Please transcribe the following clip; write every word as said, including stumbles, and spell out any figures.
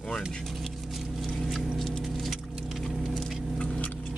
Orange.